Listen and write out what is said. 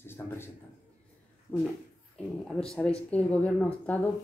Se están presentando. Bueno, a ver, sabéis que el Gobierno ha optado